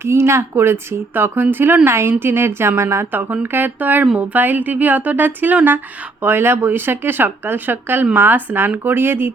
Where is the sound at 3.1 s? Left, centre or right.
Right.